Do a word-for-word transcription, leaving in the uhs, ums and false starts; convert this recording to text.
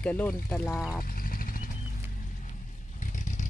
ก็ล้นตลาด